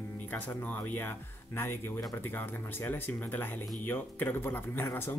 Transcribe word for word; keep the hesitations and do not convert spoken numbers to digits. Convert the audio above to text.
En mi casa no había nadie que hubiera practicado artes marciales, simplemente las elegí yo, creo que por la primera razón.